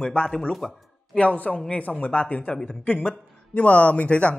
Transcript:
13 tiếng một lúc à. Đeo xong nghe xong 13 tiếng chắc là bị thần kinh mất. Nhưng mà mình thấy rằng.